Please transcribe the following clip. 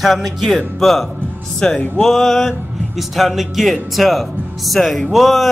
Time to get buff. Say what? It's time to get tough. Say what?